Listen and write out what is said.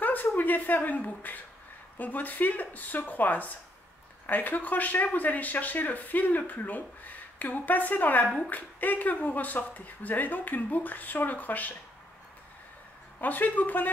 Comme si vous vouliez faire une boucle. Donc votre fil se croise. Avec le crochet, vous allez chercher le fil le plus long que vous passez dans la boucle et que vous ressortez. Vous avez donc une boucle sur le crochet. Ensuite, vous prenez